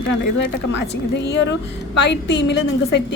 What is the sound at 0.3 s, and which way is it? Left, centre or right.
A woman's voice, left.